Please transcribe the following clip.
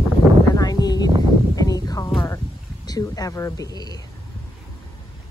than I need any car to ever be.